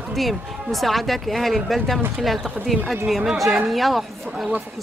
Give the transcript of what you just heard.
تقديم مساعدات لأهالي البلدة من خلال تقديم أدوية مجانية وفحوصات.